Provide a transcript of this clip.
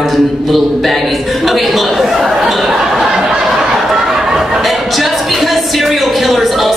In little baggies. Okay, look. Just because serial killers